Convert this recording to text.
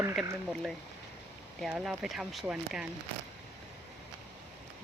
นกันไปหมดเลย เดี๋ยวเราไปทำสวนกัน